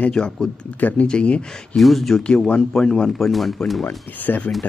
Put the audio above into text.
जो आपको करनी चाहिए यूज़, जो कि 1.1.1.1 सेफ।